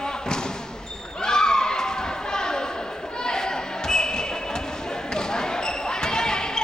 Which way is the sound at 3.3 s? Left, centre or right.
Centre.